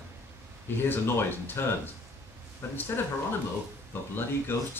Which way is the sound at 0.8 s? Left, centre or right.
Left.